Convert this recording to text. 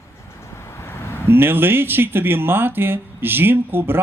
Не личить тобі мати жінку брата.